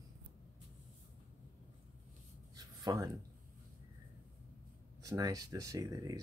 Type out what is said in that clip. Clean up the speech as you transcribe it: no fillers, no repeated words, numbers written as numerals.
It's fun. It's nice to see that he's